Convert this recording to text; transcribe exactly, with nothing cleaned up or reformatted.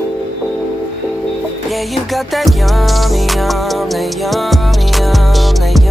Yeah, you got that yummy, yum, that yummy, yum, that yummy.